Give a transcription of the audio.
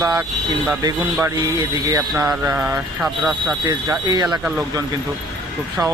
কিংবা বেগুনবাড়ি, এদিকে আপনার সাতরাস্তা, তেজগাঁ, এই এলাকার লোকজন কিন্তু খুব সহজ।